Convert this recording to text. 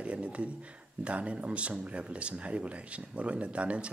ꯑꯅꯤꯗꯤ ꯗꯥꯅꯤꯌꯦꯜ ꯑꯃꯁꯨꯡ ꯔꯦꯚꯦꯂꯦꯁꯟ ꯍꯥꯏꯔꯤꯕ ꯂꯥꯏꯔꯤꯛꯁꯤꯅꯤ꯫ ꯃꯔꯨꯑꯣꯏꯅ ꯗꯥꯅꯤꯌꯦꯜ।